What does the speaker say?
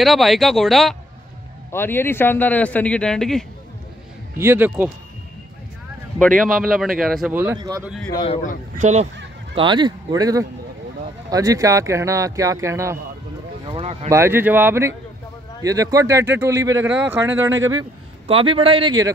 मेरा भाई का घोड़ा और ये रही शानदार व्यवस्था की टेंट की। ये देखो बढ़िया मामला बन गया ऐसे बोल रहे। चलो कहाँ जी घोड़े के तो अजी क्या कहना, क्या कहना भाई जी, जवाब नहीं। ये देखो ट्रैक्टर टोली पे रख रहा, खाने दाने के भी काफी बड़ा एरिया घेर।